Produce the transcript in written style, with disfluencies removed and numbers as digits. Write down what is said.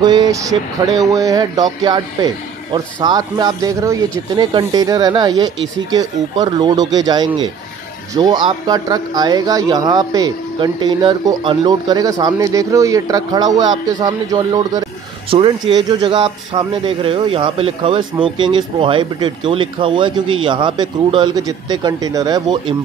ये शिप खड़े हुए हैं डॉकयार्ड पे और साथ में आप देख रहे हो ये जितने कंटेनर है ना ये इसी के ऊपर लोड होके जाएंगे। जो आपका ट्रक आएगा यहाँ पे कंटेनर को अनलोड करेगा। सामने देख रहे हो ये ट्रक खड़ा हुआ है आपके सामने जो अनलोड करे। स्टूडेंट्स ये जो जगह आप सामने देख रहे हो यहाँ पे लिखा हुआ है smoking is prohibited. क्यों लिखा हुआ है? क्योंकि यहाँ पे क्रूड ऑयल के जितने कंटेनर है वो।